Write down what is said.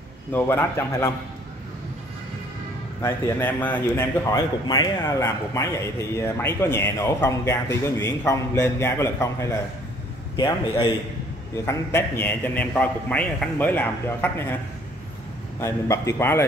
Novadash 125. Đây thì anh em, nhiều anh em cứ hỏi cục máy làm cục máy vậy thì máy có nhẹ nổ không, ga thì có nhuyễn không, lên ga có lực không, hay là kéo bị ì. Thì Khánh test nhẹ cho anh em coi cục máy Khánh mới làm cho khách này ha. Đây mình bật chìa khóa lên.